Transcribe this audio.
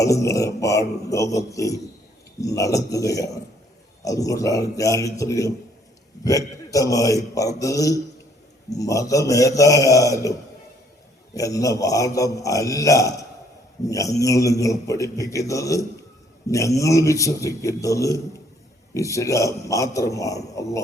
ആളുകളെമ്പാടും ലോകത്ത് നടക്കുകയാണ്. അതുകൊണ്ടാണ് ഞാൻ ഇത്രയും വ്യക്തമായി പറഞ്ഞത്, മതമേതായാലും എന്ന വാദം അല്ല ഞങ്ങൾ നിങ്ങൾ പഠിപ്പിക്കുന്നത്. ഞങ്ങൾ വിശ്വസിക്കുന്നത് ഇസ്ലാം മാത്രമാണ്. അള്ളാഹു.